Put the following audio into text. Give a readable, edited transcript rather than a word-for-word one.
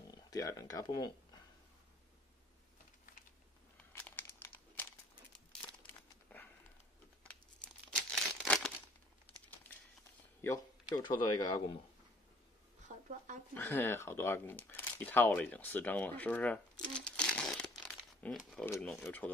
第二张嘎布蒙。哟，又抽到一个阿古蒙。好多阿古蒙。好多阿古蒙，一套了已经4张了，是不是？嗯。嗯，宝贝梦又抽到。